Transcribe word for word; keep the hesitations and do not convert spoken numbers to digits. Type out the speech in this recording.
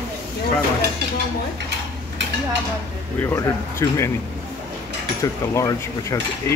Try one. You have one. We ordered too many. We took the large, which has eight.